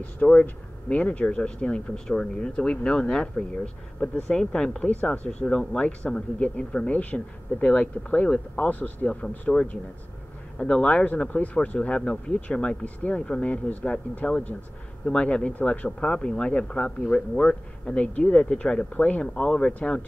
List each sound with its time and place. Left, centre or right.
0.0 s speech: left
4.8 s speech: left
5.5 s speech: centre